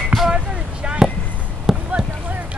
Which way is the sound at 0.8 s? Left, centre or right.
Centre.